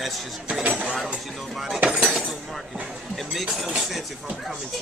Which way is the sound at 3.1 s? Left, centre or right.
Centre.